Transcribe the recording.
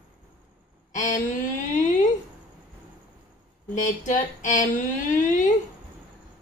M, letter M.